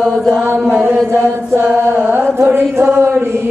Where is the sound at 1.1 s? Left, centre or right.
Right.